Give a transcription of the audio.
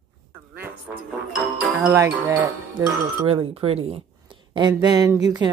I like that. This looks really pretty. And then you can